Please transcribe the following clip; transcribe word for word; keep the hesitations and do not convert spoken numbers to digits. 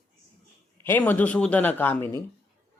हे Madhusudan Kamini.